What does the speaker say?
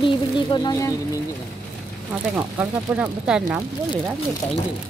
Beli kononnya. Ni RM5 lah. Ha, tengok. Kalau siapa nak bertanam, boleh lah ambil. RM4.